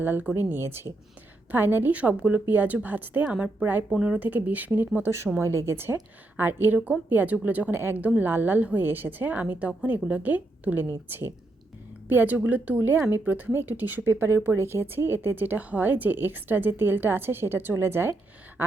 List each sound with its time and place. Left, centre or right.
0.0 s a woman's voice: right
4.9 s a woman's voice: right
10.8 s speech: right